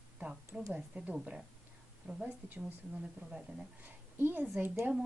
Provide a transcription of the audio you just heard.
Так, провести, добре. Провести, чомусь воно не проведене. І зайдемо.